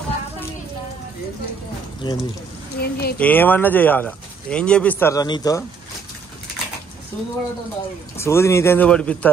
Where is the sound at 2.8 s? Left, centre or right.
Left.